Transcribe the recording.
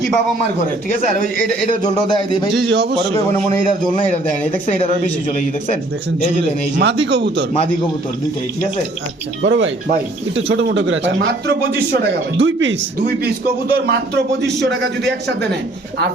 কি বাবা মার ঘরে, ঠিক আছে? আর ওই এটা জলটা দেয় দিই ভাই। জি, অবশ্যই। পরে মনে মনে এটা জল না, এটা দেয় না। এই দেখছেন, এটার বেশি জল, এই দেখছেন, দেখছেন, এই যে দেন, এই যে মাদি কবুতর। মাদি কবুতর দুইটাই, ঠিক আছে? আচ্ছা বড় ভাই, ভাই। একটু ছোট মোটো করে ভাই মাত্র 2500 টাকা ভাই। দুই পিস। দুই পিস কবুতর মাত্র 2500 টাকা যদি একসাথে নেয়। আর।